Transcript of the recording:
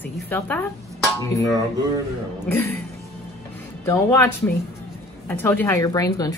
You felt that? No, go ahead. Don't watch me. I told you how your brain's going to